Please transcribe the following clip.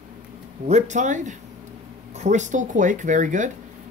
Riptide, Crystal Quake, very good.